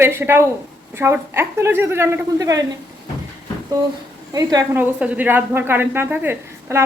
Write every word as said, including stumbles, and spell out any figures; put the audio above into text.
সেটাও সাহস, একতলা যেহেতু জানলাটা খুলতে পারেনি। তো এই তো এখন অবস্থা, যদি রাতভর কারেন্ট না থাকে তাহলে।